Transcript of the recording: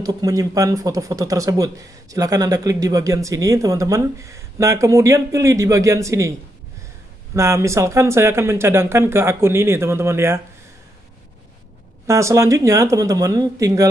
Untuk menyimpan foto-foto tersebut. Silakan Anda klik di bagian sini, teman-teman. Nah, kemudian pilih di bagian sini. Nah, misalkan saya akan mencadangkan ke akun ini, teman-teman ya. Nah, selanjutnya teman-teman tinggal